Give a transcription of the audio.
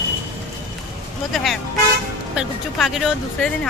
वो तो है, पर गुपचुप खा के जो दूसरे दिन।